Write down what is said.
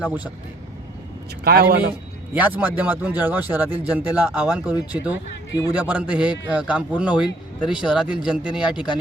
लागू शकते. आणि काय आव्हान? मी याच माध्यमातून जळगाव शहरातील जनतेला आवाहन करू इच्छितो की उद्यापर्यंत हे काम पूर्ण होईल, तरी शहरातील जनतेने या ठिकाणी.